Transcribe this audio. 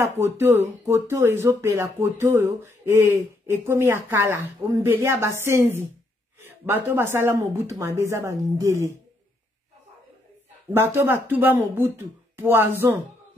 Kote oyo ezopela, kote oyo ekomi ya kala, mbeli ya basenzi. Bato basala Mobutu mabe eza bamindele. Bato batuba Mobutu poison.